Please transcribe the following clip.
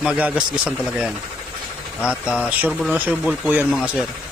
Magagasgasan talaga yan. At sure ball na sure ball po yan mga sir.